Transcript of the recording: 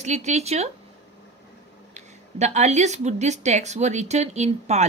Literature. The earliest Buddhist texts were written in Pali.